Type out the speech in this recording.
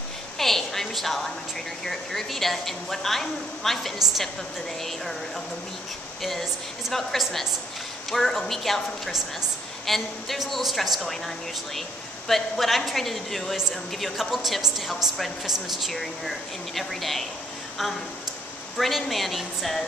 Hey, I'm Michelle. I'm a trainer here at Pura Vida, and my fitness tip of the day or of the week is about Christmas. We're a week out from Christmas, and there's a little stress going on usually. But what I'm trying to do is give you a couple tips to help spread Christmas cheer in every day. Brennan Manning says,